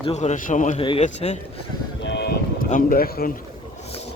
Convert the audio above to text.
জোহরের সময় হয়ে গেছে, আমরা এখন।